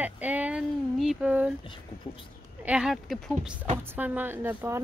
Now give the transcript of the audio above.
In Niebüll. Ich hab gepupst. Er hat gepupst, auch zweimal in der Bahn.